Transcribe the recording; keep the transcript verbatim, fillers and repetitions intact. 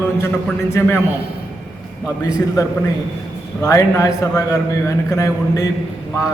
ఉంచినప్పటి నుంచే మేము మా బీసీల తరపుని రాయణ నాగేశ్వరరావు గారు మీ వెనుకనే ఉండి మా.